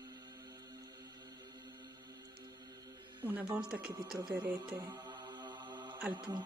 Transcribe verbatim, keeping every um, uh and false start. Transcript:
Una volta che vi troverete al punto